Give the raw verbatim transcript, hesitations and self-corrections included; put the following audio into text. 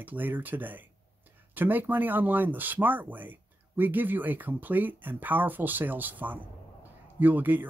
Later today. To make money online the smart way, we give you a complete and powerful sales funnel. You will get your